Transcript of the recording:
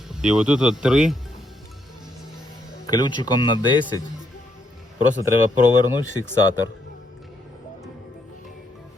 І отут от три ключиком на 10. Просто треба провернути фіксатор.